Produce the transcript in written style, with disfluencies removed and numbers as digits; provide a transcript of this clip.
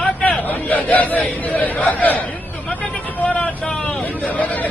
இந்து மக்கள் கட்சி போராட்டம்.